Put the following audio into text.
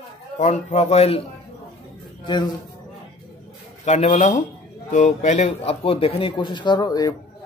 Front fork oil change करने वाला हूँ। तो पहले आपको देखने की कोशिश कर रहा हूँ। ये।